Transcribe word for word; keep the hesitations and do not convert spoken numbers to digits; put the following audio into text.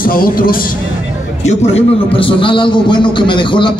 A otros. Yo, por ejemplo, en lo personal, algo bueno que me dejó la